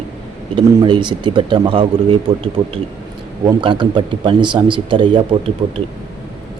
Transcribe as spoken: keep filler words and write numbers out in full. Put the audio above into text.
இடும்பன்மலையில் சித்தி பெற்ற மகா குருவே போற்றி போற்றி. ஓம் கணக்கன்பட்டி பழனிசாமி சித்தரையா போற்றி போற்றி.